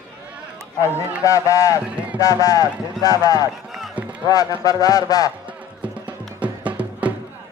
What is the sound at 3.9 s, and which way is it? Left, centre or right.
Run, centre.